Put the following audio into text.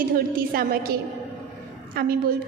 ধরতিস আমাকে। আমি বলতাম।